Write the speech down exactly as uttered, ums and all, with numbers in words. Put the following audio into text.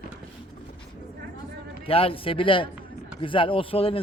Gel Sebile. Güzel. O sol elin.